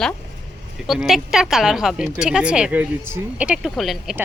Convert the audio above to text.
প্রত্যেকটার কালার হবে, ঠিক আছে? দেখাই দিচ্ছি। এটা একটু খোলেন, এটা।